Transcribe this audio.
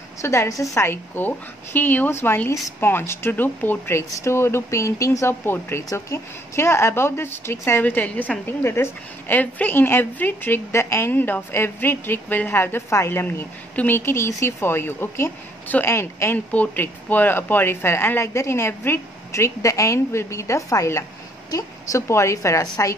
So there is a Psycho. He used only sponge to do portraits, to do paintings or portraits. Okay, here about the tricks I will tell you something, that is, in every trick, the end of every trick will have the phylum name to make it easy for you. Okay, so end portrait, porifera, and like that in every trick the end will be the phylum. Okay, so porifera,